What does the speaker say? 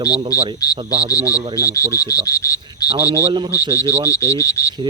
মণ্ডলবাড়ি, অর্থাৎ বাহাদুর মণ্ডলবাড়ি নামে পরিচিত। আমার মোবাইল নম্বর হচ্ছে 018।